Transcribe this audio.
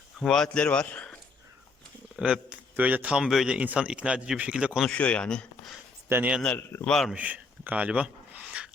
Vaatleri var. Ve böyle tam böyle insan ikna edici bir şekilde konuşuyor yani. Deneyenler varmış galiba.